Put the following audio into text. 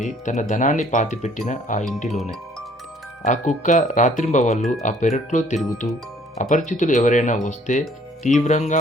తన ధనాన్ని పాతిపెట్టిన ఆ ఇంటిలోనే. ఆ కుక్క రాత్రింబవళ్ళు ఆ పెరట్లో తిరుగుతూ అపరిచితులు ఎవరైనా వస్తే తీవ్రంగా.